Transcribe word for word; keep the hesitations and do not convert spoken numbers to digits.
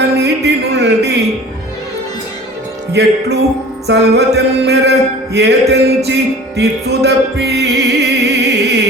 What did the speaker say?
నీటి నుండి ఎట్లు సల్వతెమ్మెర ఏ తెంచి తిచ్చుదప్పి.